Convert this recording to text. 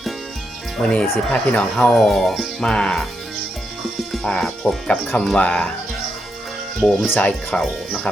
มื้อนี้สิพาพี่น้องเฮามา พบกับคำว่า โบมสายเข่านะครับ